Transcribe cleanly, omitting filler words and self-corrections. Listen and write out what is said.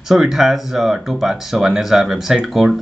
So it has two parts. So one is our website code.